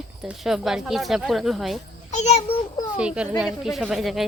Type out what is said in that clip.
তো সব আর কি ইচ্ছা পূরণ হয়, সেই কারণে আর কি সবাই জায়গায়।